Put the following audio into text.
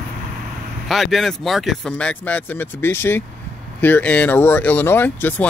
Hi, Dennis Marcus from Max Matson Mitsubishi here in Aurora, Illinois. Just want